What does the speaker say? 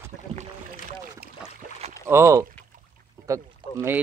Oo. May.